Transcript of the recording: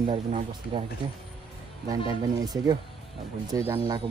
दार्जिलिङमा बसिरहेको थियो, जाने टाइम पनि आइसक्यो। अब भोलि चाहिँ जानु लागेको।